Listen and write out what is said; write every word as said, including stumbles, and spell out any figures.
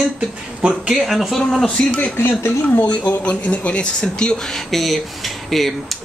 ¿Por qué a nosotros no nos sirve el clientelismo o, o en, o en ese sentido? Eh, eh,